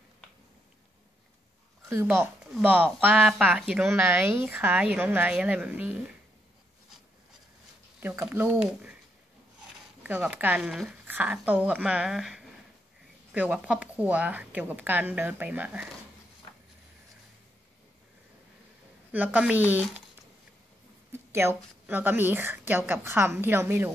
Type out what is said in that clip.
คือบอกว่าปากอยู่ตรงไหนขาอยู่ตรงไหนอะไรแบบนี้ เกี่ยวกับลูก เกี่ยวกับการขาโตกลับมา เกี่ยวกับครอบครัว เกี่ยวกับการเดินไปมา แล้วก็มีเกี่ยวกับคำที่เราไม่รู้